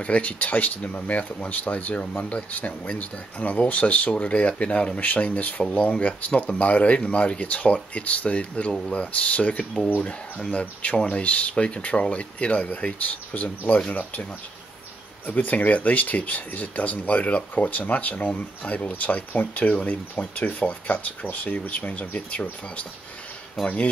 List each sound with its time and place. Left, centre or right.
0.0 s speech: left
15.2 s speech: left
23.6 s speech: centre